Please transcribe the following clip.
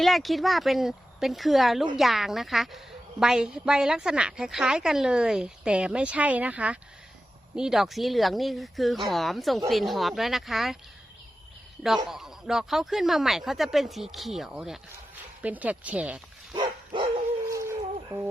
แรกคิดว่าเป็นเครือลูกยางนะคะ ใบลักษณะคล้ายๆกันเลย แต่ไม่ใช่นะคะ นี่ดอกสีเหลืองนี่คือหอมส่งกลิ่นหอมแล้วนะคะ ดอกเขาขึ้นมาใหม่เขาจะเป็นสีเขียวเนี่ย เป็นแฉกๆโอ้